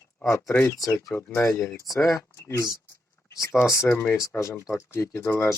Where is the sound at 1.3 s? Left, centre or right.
Left.